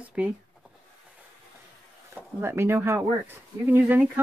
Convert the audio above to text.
Recipe. Let me know how it works. You can use any color.